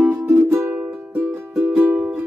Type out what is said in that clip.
(no speech)